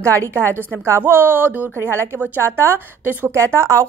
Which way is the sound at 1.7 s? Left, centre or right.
Right.